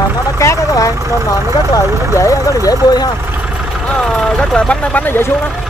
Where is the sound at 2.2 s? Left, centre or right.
Left.